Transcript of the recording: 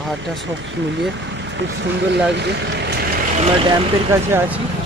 পাহাড়টা সব মিলিয়ে খুব সুন্দর লাগছে। আমরা ড্যাম্পের কাছে আছি।